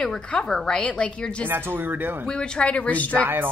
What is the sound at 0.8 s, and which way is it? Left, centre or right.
Speech, left.